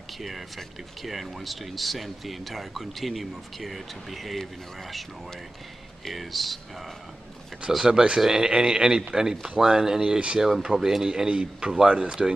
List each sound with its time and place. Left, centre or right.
1.0 s speech: centre
6.0 s speech: centre
7.8 s speech: centre
11.2 s speech: right